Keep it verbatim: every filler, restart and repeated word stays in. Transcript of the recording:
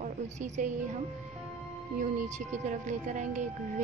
और उसी से ही हम यूँ नीचे की तरफ लेकर आएंगे एक।